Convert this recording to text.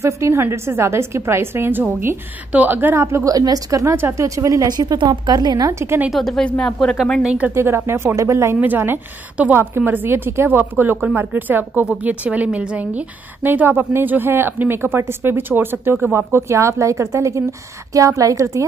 1500 से ज़्यादा इसकी प्राइस रेंज होगी। तो अगर आप लोग इन्वेस्ट करना चाहते हो अच्छे वाली लैशेज पे तो आप कर लेना, ठीक है, नहीं तो अदरवाइज मैं आपको रिकमेंड नहीं करती। अगर आपने अफोर्डेबल लाइन में जाना है तो वो आपकी मर्जी है, ठीक है, वो आपको लोकल मार्केट से आपको वो भी अच्छी वाली मिल जाएंगी। नहीं तो आप अपने जो है अपनी मेकअप आर्टिस्ट पे भी छोड़ सकते हो कि वो आपको क्या अप्लाई करता है, लेकिन क्या अप्लाई करती है।